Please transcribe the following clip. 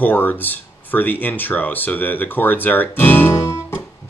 Chords for the intro. So the chords are E,